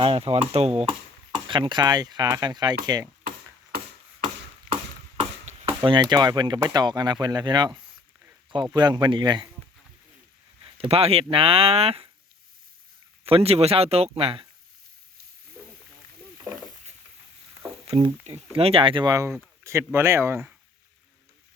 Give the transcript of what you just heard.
ถอนโต คันคายขาคันคายแข้ง พ่อใหญ่จ้อยเพิ่นก็ไปตอกอันนะเพิ่นแล้วพี่น้อง คอกเฟืองเพิ่นอีกเลย จะพาเฮ็ดนะ ฝนสิบ่เซาตกนะ เพิ่นหลังจากที่ว่าเฮ็ดบ่แล้ว